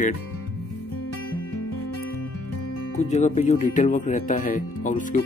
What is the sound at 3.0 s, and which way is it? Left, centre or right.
Speech, centre.